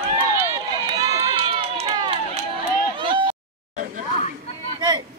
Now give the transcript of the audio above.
Oke.